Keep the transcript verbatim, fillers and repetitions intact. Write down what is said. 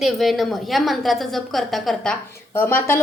देव्याय नमः ह्या मंत्राचा जप करता करता माता.